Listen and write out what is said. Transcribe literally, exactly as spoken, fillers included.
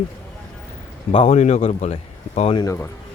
ভবানীনগর বলে, ভবানীনগর।